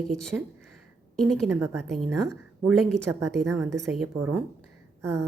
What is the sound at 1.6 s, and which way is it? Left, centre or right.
Speech, right.